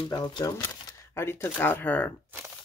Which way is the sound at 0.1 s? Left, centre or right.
Left.